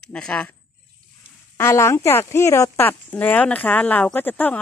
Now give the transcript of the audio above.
นะคะ หลังจากที่เราตัดแล้วนะคะ เราก็จะต้อง